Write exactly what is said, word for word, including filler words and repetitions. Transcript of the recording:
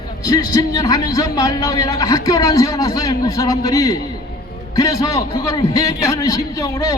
칠십 년 하면서 말라위에다가 학교를 안 세워놨어요, 영국 사람들이. 그래서 그거를 회개하는 심정으로.